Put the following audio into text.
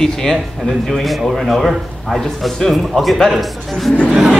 Teaching it and then doing it over and over, I just assume I'll get better.